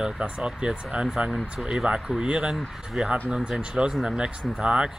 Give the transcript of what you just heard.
Das Ort jetzt anfangen zu evakuieren. Wir hatten uns entschlossen, am nächsten Tag